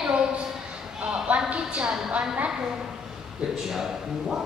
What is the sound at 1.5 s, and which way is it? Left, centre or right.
A woman's voice, right.